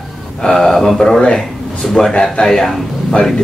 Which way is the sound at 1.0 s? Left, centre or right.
Centre.